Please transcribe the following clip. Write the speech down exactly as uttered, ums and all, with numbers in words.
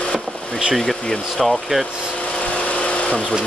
Make sure you get the install kits. Comes with